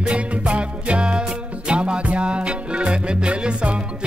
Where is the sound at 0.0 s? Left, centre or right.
Right.